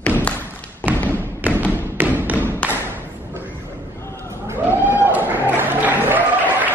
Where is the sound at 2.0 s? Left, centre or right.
Right.